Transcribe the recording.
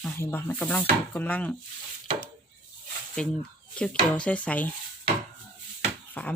เห็นบ่มันกำลังสุกกำลัง เป็นเขียวๆใสๆฝา